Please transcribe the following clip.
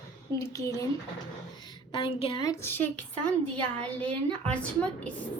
Şimdi gelin. Ben gerçekten diğerlerini açmak istiyorum.